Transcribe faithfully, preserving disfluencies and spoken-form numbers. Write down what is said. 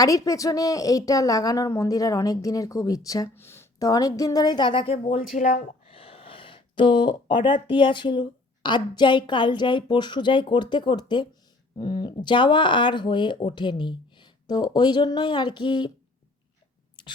বাড়ির পেছনে এইটা লাগানোর মন্দিরার অনেক দিনের খুব ইচ্ছা। তো অনেক দিন ধরেই দাদাকে বলছিলাম, তো অর্ডার দেওয়া ছিল, আজ যাই কাল যাই পরশু যাই করতে করতে যাওয়া আর হয়ে ওঠেনি। তো ওই জন্যই আর কি।